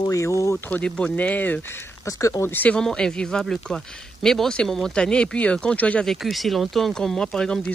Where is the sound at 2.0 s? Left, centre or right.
Left.